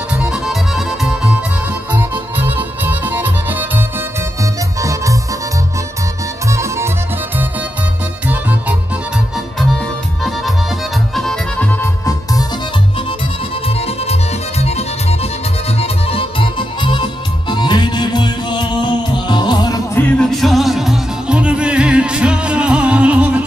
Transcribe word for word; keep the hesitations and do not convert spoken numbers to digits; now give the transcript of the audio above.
Ej, nemoj mala varati večar, on večara.